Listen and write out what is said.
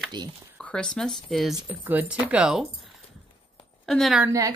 Christmas is good to go. And then our next